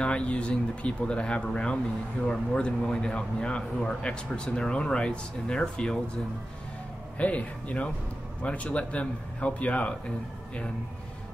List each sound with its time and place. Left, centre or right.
0.0 s speech: centre
7.2 s speech: left